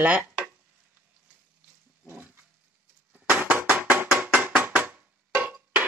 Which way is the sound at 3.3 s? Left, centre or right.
Right.